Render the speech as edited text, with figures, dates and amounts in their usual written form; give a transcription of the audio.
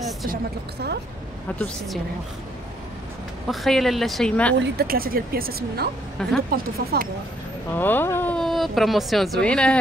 بيجامات القصار. هادو ب 60. واخا يا لاله شيماء. واللي دا ثلاثة ديال البياسات منا عنده بانطوفه فابور. اوه promotion زوينة.